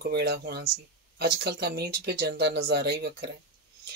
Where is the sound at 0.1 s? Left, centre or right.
Right.